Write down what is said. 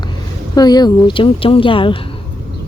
Ôi giờ mua chống chống già.